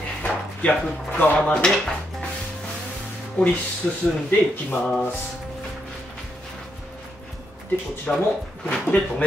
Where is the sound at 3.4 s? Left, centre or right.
Centre.